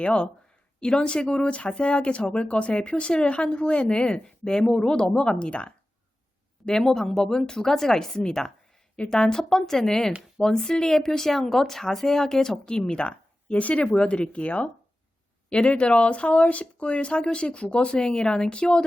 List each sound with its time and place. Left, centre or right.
0.0 s speech: left
6.7 s speech: centre